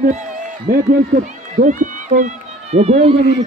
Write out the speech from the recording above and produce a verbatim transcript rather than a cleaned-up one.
MAC रोइसको दोस्रो गोल र गोल गर्नु।